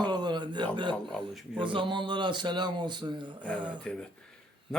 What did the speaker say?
Oralara. Alışmış. O zamanlara selam olsun ya. Evet, evet.